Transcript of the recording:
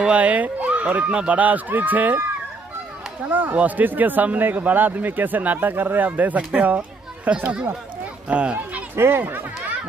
हुआ है और इतना बड़ा ऑस्ट्रिच है। वो ऑस्ट्रिच के सामने एक बड़ा आदमी कैसे नाटक कर रहे हैं, आप देख सकते हो। हाँ।